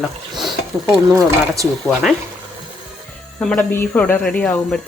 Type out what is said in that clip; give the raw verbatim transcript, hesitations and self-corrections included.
അപ്പോൾ ഒന്നുകൂടെ ഒന്ന് അടച്ച് വെക്കുവാണേ. നമ്മുടെ ബീഫ് ഇവിടെ റെഡി ആകുമ്പോഴത്തേക്ക്.